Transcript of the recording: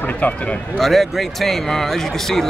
Pretty tough today. They're a great team. As you can see,